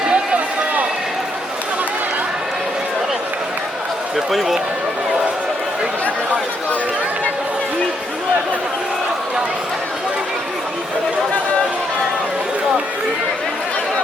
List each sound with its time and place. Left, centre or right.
0.1 s run: right
4.3 s a man's voice: centre